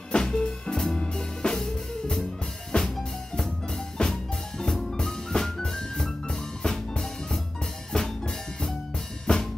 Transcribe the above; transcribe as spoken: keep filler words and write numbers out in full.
(no speech)